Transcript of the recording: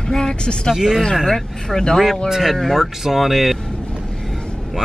Racks of stuff that was ripped for $1. Ripped, had marks on it.